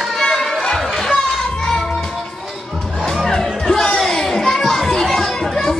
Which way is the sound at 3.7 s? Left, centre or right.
Centre.